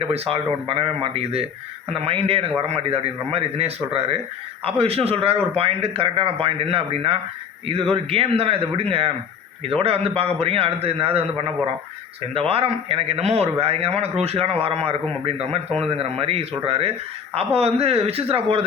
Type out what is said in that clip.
போய் solve down பண்ணவே மாட்டேங்குது, அந்த மைண்டே எனக்கு வர மாட்டேங்குது அப்படின்ற மாதிரி தினேஷ் சொல்கிறாரு. அப்போ விஷ்ணு சொல்கிறாரு ஒரு பாயிண்ட்டு, கரெக்டான பாயிண்ட் என்ன அப்படின்னா, இது ஒரு கேம் தானே, இதை விடுங்க, இதோட வந்து பார்க்க போகிறீங்க, அடுத்து ஏதாவது வந்து பண்ண போகிறோம். ஸோ இந்த வாரம் எனக்கு என்னமோ ஒரு பயங்கரமான குரூஷியலான வாரமாக இருக்கும் அப்படின்ற மாதிரி தோணுதுங்கிற மாதிரி சொல்கிறாரு. அப்போ வந்து விசித்ரா போகிறது.